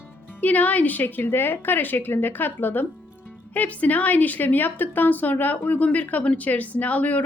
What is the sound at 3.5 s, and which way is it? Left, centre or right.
A woman's voice, left.